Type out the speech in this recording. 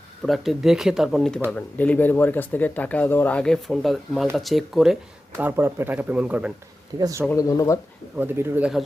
প্রোডাক্টটি দেখে তারপর নিতে পারবেন। ডেলিভারি বয়ের কাছ থেকে টাকা দেওয়ার আগে ফোনটা মালটা চেক করে তারপর আপনি টাকা পেমেন্ট করবেন। ঠিক আছে, সকলকে ধন্যবাদ আমাদের ভিডিওটি দেখার।